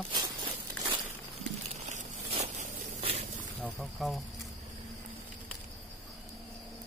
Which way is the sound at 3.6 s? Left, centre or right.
Centre.